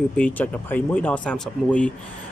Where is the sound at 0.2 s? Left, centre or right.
Centre.